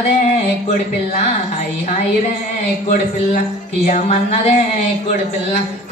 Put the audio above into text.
కోడి పిల్ల హాయి హాయి రే కోడి పిల్ల కియమన్నదే కోడి పిల్ల.